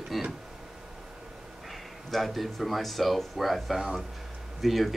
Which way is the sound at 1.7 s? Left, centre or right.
Centre.